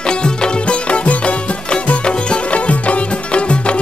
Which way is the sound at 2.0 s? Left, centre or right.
Left.